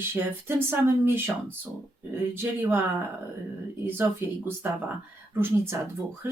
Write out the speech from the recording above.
Się w tym samym miesiącu. Dzieliła i Zofię i Gustawa różnica 2